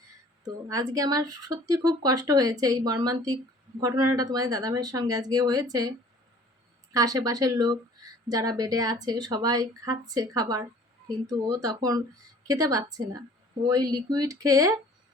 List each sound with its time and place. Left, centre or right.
0.4 s speech: centre
6.9 s speech: centre